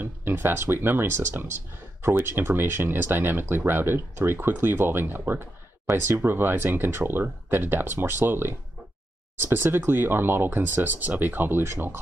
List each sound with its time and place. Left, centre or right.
0.0 s speech: right